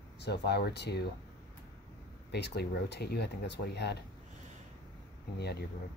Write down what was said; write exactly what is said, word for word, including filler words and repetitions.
So if I were to basically rotate you, I think that's what he had. I think he had your